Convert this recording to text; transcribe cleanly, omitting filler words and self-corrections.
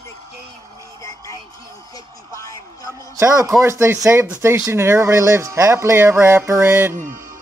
So, of course, they save the station and everybody lives happily ever after in.